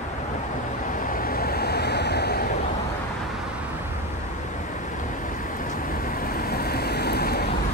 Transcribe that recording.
(no speech)